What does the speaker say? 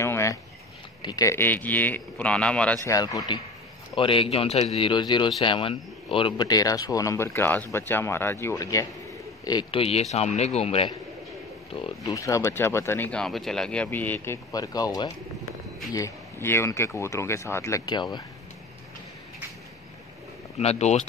हुए हैं, ठीक है। एक ये पुराना हमारा सियालकोटी और एक जौन सा 007 और बटेरा 100 नंबर क्रॉस बच्चा हमारा जी उड़ गया। एक तो ये सामने घूम रहा है, तो दूसरा बच्चा पता नहीं कहाँ पे चला गया। अभी एक एक पर का हुआ है, ये उनके कबूतरों के साथ लग गया हुआ है। अपना दोस्त।